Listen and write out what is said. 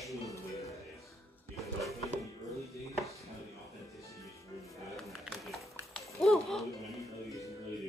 In the later days, because I think in the early days, kind of the authenticity is really good, and I think when I mean early days, in the early days.